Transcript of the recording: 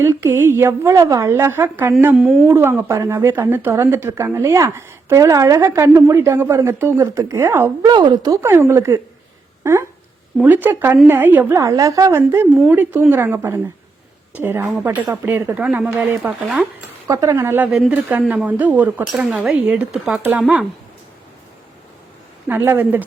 Milky எவ்வளவு அழகாக கண்ணை மூடுவாங்க பாருங்க. அப்படியே கண்ணு திறந்துட்டு இருக்காங்க இல்லையா? இப்போ எவ்வளோ அழகாக கண்ணு மூடிட்டாங்க பாருங்க தூங்குறதுக்கு. அவ்வளோ ஒரு தூக்கம் இவங்களுக்கு. முழிச்ச கண்ணை எவ்வளோ அழகாக வந்து மூடி தூங்குறாங்க பாருங்க. சரி, அவங்க பாட்டுக்கு அப்படியே இருக்கட்டும், நம்ம வேலையை பார்க்கலாம். கொத்தரங்காய் நல்லா வெந்திருக்கான்னு நம்ம வந்து ஒரு கொத்தரங்காவை எடுத்து பார்க்கலாமா? நல்லா வெந்துடுச்சு.